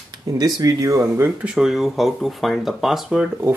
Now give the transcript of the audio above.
In this video, I'm going to show you how to find the password of